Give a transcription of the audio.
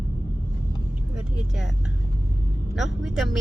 เพื่อที่จะ เนาะวิตามิน